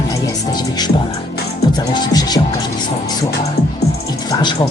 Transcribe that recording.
Jesteś w ich szponach, po całości przesiąkasz w swoich słowach. I twarz.